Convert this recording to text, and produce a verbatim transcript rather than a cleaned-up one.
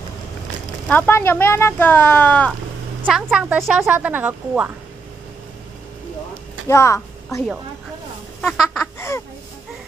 老板有没有那个长长的、小小的那个菇啊？有啊。有啊，哎呦，哈哈哈。